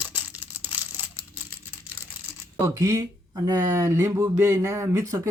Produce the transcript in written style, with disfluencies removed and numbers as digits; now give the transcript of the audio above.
તો ઘી અને લીંબુ બેને મિક્સ.